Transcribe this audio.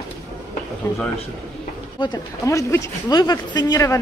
Окружающих. Вот. А может быть, вы вакцинированы?